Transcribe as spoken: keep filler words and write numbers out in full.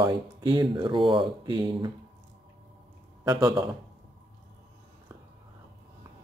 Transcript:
Kaikkiin ruokiin. Katsotaan.